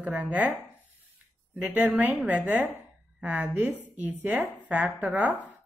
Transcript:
Determine whether this is a factor of.